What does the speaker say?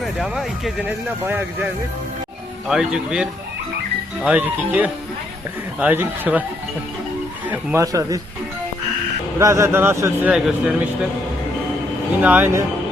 Ama ilk kez denedim de bayağı güzelmiş. Ayıcık 1, Ayıcık 2, Ayıcık 2 var. Maşa 1. Biraz zaten az çok size göstermiştim. Yine aynı.